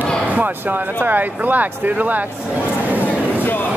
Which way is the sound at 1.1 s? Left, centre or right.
Right.